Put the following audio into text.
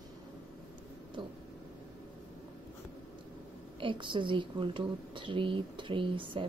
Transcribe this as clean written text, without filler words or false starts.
तो x is equal to 337।